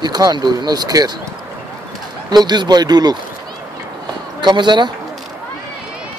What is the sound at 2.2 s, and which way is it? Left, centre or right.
Speech, right.